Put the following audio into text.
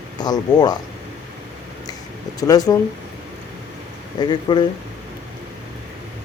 তালবড়া। চলে আসুন এক এক করে।